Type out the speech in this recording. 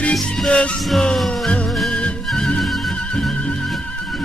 Tristeza.